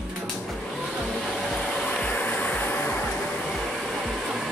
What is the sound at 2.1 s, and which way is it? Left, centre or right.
Train, left.